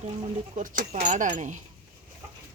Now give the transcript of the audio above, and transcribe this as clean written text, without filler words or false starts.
കൊണ്ട് കുറച്ച് പാടാണേ.